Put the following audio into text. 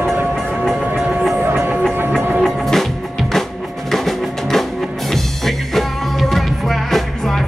Taking down all the red flags I